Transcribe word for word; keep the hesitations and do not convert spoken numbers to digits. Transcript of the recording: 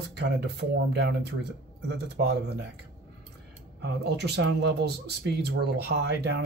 Kind of deformed down and through the, the, the bottom of the neck. Uh, ultrasound levels, speeds were a little high down.